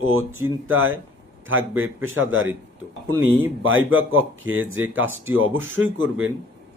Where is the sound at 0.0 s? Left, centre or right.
Right.